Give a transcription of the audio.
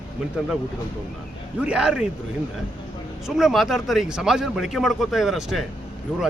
ಮನೆತನದಾಗ ಹುಟ್ಟಿದಂಥವ್ನು ನಾನು. ಇವ್ರು ಯಾರು ಇದ್ರು ಹಿಂದೆ? ಸುಮ್ಮನೆ ಮಾತಾಡ್ತಾರೆ. ಈಗ ಸಮಾಜನ ಬಳಕೆ ಮಾಡ್ಕೋತಾ ಇದಾರೆ ಅಷ್ಟೇ ಇವರು.